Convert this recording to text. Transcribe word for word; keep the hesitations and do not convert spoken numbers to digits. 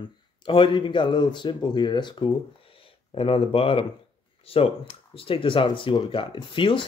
Oh, it even got a little symbol here. That's cool. And on the bottom. So let's take this out and see what we got. It feels